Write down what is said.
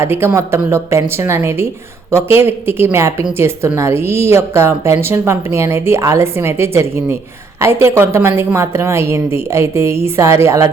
అధిక మొత్తంలో పెన్షన్ అనేది ఒకే వ్యక్తికి మ్యాపింగ్ చేస్తున్నారు. ఈ యొక్క పెన్షన్ పంపిణీ అనేది ఆలస్యం అయితే జరిగింది. అయితే కొంతమందికి మాత్రమే అయ్యింది. అయితే ఈసారి అలా.